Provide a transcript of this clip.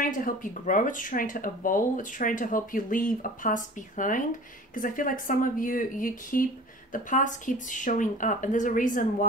Trying to help you grow, it's trying to evolve, it's trying to help you leave a past behind, because I feel like some of you, the past keeps showing up, and there's a reason why.